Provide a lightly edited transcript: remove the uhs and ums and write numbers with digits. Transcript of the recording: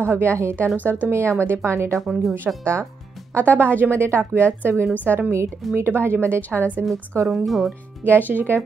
हवी आहे त्यानुसार तुम्ही यामध्ये पाणी टाकून घेऊ शकता. आता भाजीमध्ये टाकूयात चवीनुसार मीठ. मीठ भाजीमध्ये छान असं मिक्स करून घेऊन गॅसची जी काही